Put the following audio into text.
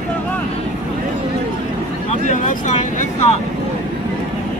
Up here, left side, left side.